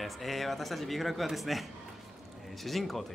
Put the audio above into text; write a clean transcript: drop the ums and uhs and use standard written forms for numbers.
私たち B フラッグはですね、主人公と。